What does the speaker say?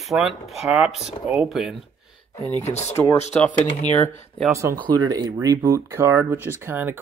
Front pops open and you can store stuff in here. They also included a reboot card, which is kind of